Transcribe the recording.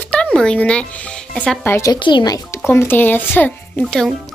Tamanho, né? Essa parte aqui, mas como tem essa, então.